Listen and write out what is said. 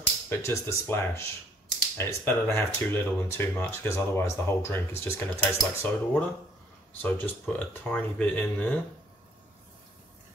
but just a splash. It's better to have too little than too much, because otherwise the whole drink is just going to taste like soda water. So just put a tiny bit in there.